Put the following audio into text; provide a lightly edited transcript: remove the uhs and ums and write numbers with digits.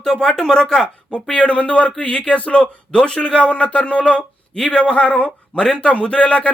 పాటు మరొక 37 మంది వరకు ఈ కేసులో దోషులుగా ఉన్న తరుణంలో ఈ వ్యవహారం మరింత ముదిరేలా.